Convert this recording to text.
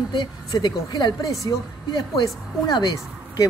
Se te congela el precio y después, una vez que